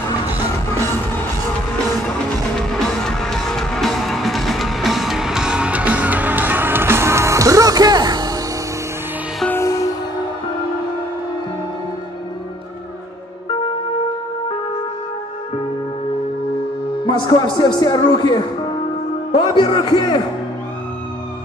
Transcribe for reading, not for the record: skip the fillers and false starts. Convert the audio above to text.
Руки! Москва, все-все руки! Обе руки!